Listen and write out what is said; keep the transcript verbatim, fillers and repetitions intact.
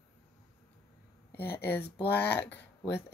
It is black with